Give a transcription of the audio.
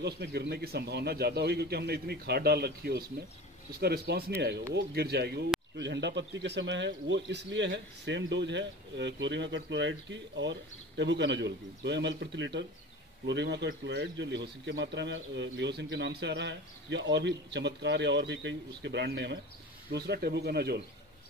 उसमें गिरने की संभावना ज़्यादा होगी क्योंकि हमने इतनी खाद डाल रखी है उसमें, उसका रिस्पॉन्स नहीं आएगा, वो गिर जाएगी। वो जो झंडा पत्ती के समय है वो इसलिए है, सेम डोज है क्लोरीमाक्वेट क्लोराइड की और टेबुकोनाजोल की, 2 ml प्रति लीटर क्लोरीमाक्वेट क्लोराइड जो लिहोसिन के मात्रा में, लिहोसिन के नाम से आ रहा है या और भी चमत्कार या और भी कई उसके ब्रांड नेम है। दूसरा टेबुकोनाजोल।